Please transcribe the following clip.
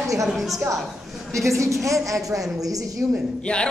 How to beat Scott. Because he can't act randomly. He's a human. Yeah, I don't.